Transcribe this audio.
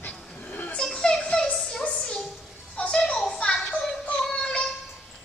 這區區小事，何須勞煩公公呢？